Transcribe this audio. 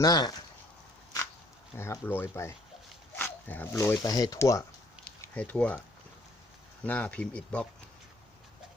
หน้า นะครับโรยไป นะครับโรยไปให้ทั่ว หน้าพิมพ์อิฐบล็อก